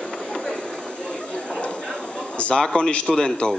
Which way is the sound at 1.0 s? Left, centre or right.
Left.